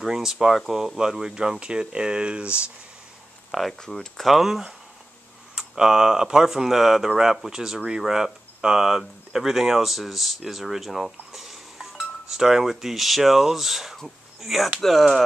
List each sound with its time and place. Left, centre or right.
0.0 s speech: centre
3.8 s speech: centre
4.2 s speech: centre